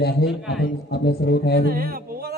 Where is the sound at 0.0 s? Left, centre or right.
Left.